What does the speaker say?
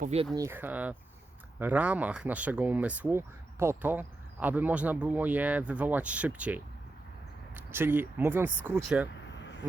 Odpowiednich ramach naszego umysłu po to, aby można było je wywołać szybciej. Czyli mówiąc w skrócie,